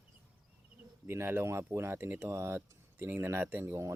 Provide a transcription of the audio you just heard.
Dinalaw nga po natin ito at tiningnan natin kung